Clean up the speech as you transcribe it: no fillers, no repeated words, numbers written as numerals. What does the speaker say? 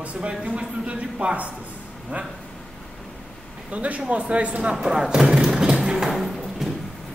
Você vai ter uma estrutura de pastas, né? Então deixa eu mostrar isso na prática.